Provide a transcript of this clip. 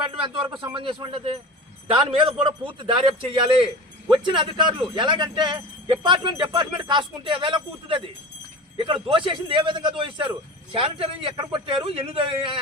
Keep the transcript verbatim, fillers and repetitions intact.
పెట్టడం ఎంతవరకు సమంజసం అండి అది? దాని మీద కూడా పూర్తి దర్యాప్తు చేయాలి. వచ్చిన అధికారులు ఎలాగంటే డిపార్ట్మెంట్ డిపార్ట్మెంట్ కాసుకుంటే అదెలా కూర్తుంది అది? ఇక్కడ దోసేసింది ఏ విధంగా దోసేశారు? శానిటరీ ఎక్కడ కొట్టారు? ఎన్ని?